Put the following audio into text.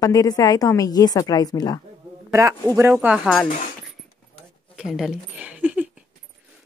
पंदेरे से आए तो हमें ये सरप्राइज मिला। उबरो का हाल क्या डाले।